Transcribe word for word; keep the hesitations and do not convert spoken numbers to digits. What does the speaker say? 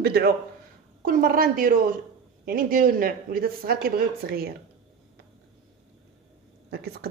نبدعوا كل مرة نديروا يعني نديروا النوع، الوليدات الصغار كيبغيو التغيير.